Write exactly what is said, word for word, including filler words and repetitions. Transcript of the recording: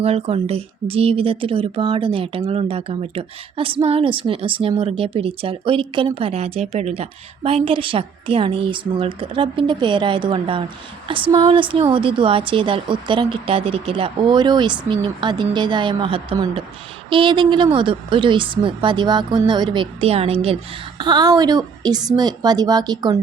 കൊണ്ട് ജീവിതത്തിൽ ഒരുപാട് നേട്ടങ്ങൾ ഉണ്ടാക്കാൻ പറ്റും. അസ്മാഉൽ ഹുസ്ന ഹുസ്ന മുറുകെ പിടിച്ചാൽ ഒരിക്കലും പരാജയപ്പെടില്ല. ഭയങ്കര ശക്തിയാണ് ഈ ഇസ്മുകൾക്ക്. റബ്ബിന്റെ പേരായതുകൊണ്ടാണ്. അസ്മാഉൽ ഹുസ്ന ഓതി ദുആ ചെയ്താൽ ഉത്തരം കിട്ടാതിരിക്കില്ല. ഓരോ ഇസ്മിനും അതിന്റേതായ മഹത്വമുണ്ട്. ഏതെങ്കിലും ഒരു ഒരു ഇസ്മ പതിവാക്കുന്ന ഒരു വ്യക്തിയാണെങ്കിൽ ആ ഒരു ഇസ്മ പതിവാക്കിക്കൊണ്ട്.